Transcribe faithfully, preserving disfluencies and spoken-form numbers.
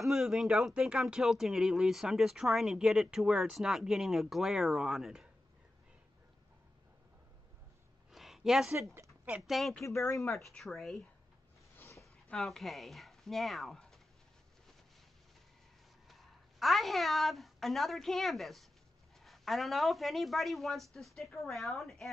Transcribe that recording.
Moving. Don't think I'm tilting it, Elise. I'm just trying to get it to where it's not getting a glare on it. Yes, it. Thank you very much, Trey. Okay, now I have another canvas. I don't know if anybody wants to stick around and